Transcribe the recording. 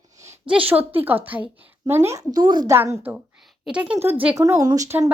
যে সত্যি কথাই, মানে দুর্দান্ত। এটা কিন্তু যে কোনো অনুষ্ঠান।